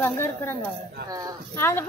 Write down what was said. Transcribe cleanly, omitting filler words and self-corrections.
அங்கே இருக்கிறாங்க. அந்த.